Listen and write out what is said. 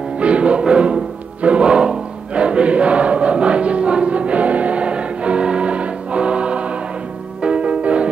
We will prove to all that we have the might just like the bear can fight.